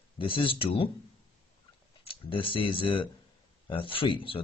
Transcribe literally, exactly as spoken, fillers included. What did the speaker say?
This is two, this is uh, uh, three. So.